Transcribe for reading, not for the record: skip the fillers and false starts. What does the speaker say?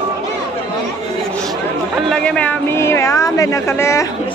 ꯍꯜꯂꯒꯦ ꯃꯌꯥꯝ, ꯃꯤ ꯃꯌꯥꯝ ꯂꯩꯅꯈꯠꯂꯦ꯫